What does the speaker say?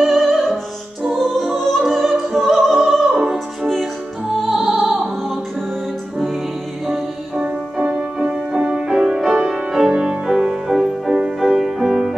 Du holde Gott, ich danke dir.